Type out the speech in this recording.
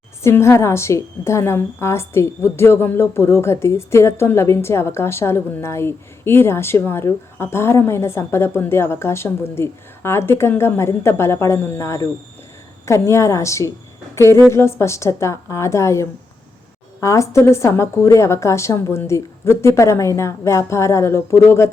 సింహరాశి: ధనం, ఆస్తి, ఉద్యోగంలో పురోగతి, స్థిరత్వం లభించే అవకాశాలు ఉన్నాయి. ఈ రాశివారు అపారమైన సంపద పొందే అవకాశం ఉంది. ఆర్థికంగా మరింత బలపడనున్నారు. కన్యారాశి: కెరీర్లో స్పష్టత, ఆదాయం, ఆస్తులు సమకూరే అవకాశం ఉంది. వృత్తిపరమైన వ్యాపారాలలో పురోగతి.